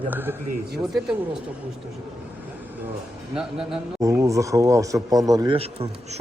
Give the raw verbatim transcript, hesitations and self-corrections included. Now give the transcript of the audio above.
Я буду клеить. И вот это уродство будешь тоже клеить, да? На, на, на, В углу заховався пан Олешко.